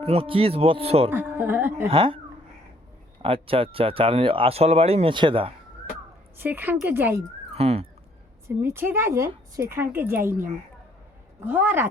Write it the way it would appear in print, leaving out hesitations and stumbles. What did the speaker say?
25 বৎসর। হ্যাঁ, আচ্ছা আচ্ছা আচ্ছা। আর আসল বাড়ি মেছেদা? সেখানকে যাই। হুম। সে মিছে যে সেখানকে যাইনি আমি, ঘর।